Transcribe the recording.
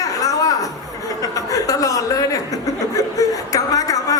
เราอะ ตลอดเลยเนี่ย กลับมากลับมา